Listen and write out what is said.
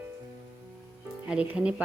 আর এখানে।